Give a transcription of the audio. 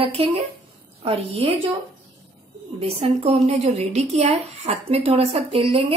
रखेंगे और ये जो बेसन को हमने जो रेडी किया है, हाथ में थोड़ा सा तेल लेंगे।